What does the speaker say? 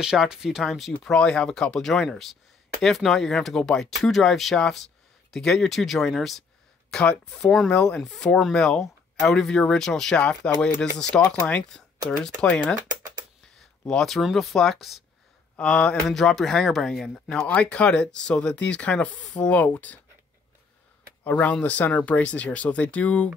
Shaft a few times, you probably have a couple joiners. If not, you're gonna have to go buy two drive shafts to get your two joiners, cut 4 mil and 4 mil out of your original shaft. That way it is the stock length. There is play in it. Lots of room to flex. And then drop your hanger bearing in. Now I cut it so that these kind of float around the center braces here. So if they do